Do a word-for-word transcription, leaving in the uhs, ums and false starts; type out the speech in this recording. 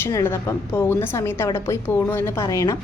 ഉള്ളത്. അപ്പം പോകുന്ന സമയത്ത് അവിടെ പോയി പോകണു എന്ന് പറയണം.